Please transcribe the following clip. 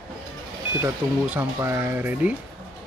Kita tunggu sampai ready.